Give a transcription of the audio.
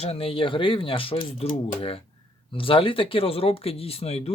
Не є гривня, щось друге. Взагалі такі розробки дійсно йдуть.